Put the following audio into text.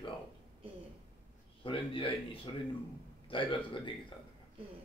まおうと。ソ連時代にソ連財閥ができたんだから。